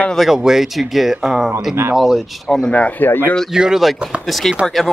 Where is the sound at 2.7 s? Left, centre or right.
Left.